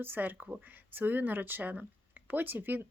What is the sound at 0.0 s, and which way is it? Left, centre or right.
Speech, right.